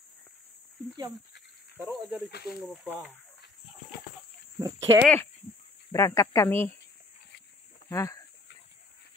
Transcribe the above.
Cincam. Taruh aja di situ nggak apa-apa. Oke, berangkat kami. Nah.